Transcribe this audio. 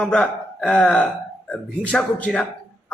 আমরা হিংসা করছি না।